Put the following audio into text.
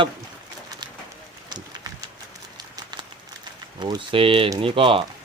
โอเคทีนี้ก็